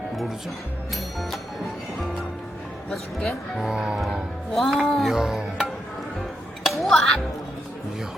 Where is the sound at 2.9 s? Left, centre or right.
Centre.